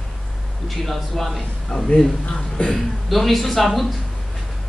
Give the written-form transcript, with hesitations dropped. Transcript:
cu ceilalți oameni. Amin. Domnul Iisus a avut